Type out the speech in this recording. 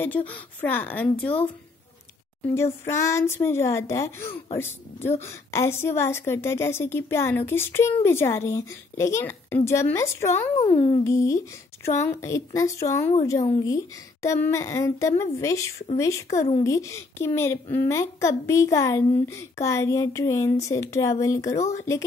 जो फ्रांस में जाता है और जो ऐसी आवाज़ करता है जैसे कि पियानो की स्ट्रिंग बजा रहे हैं। लेकिन जब मैं स्ट्रांग होऊंगी, इतना स्ट्रांग हो जाऊंगी, तब मैं विश करूंगी कि मैं कभी कार या ट्रेन से ट्रैवल नहीं करूँ, लेकिन।